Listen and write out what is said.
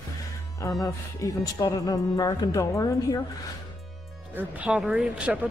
And I've even spotted an American dollar in here. Their pottery exhibit.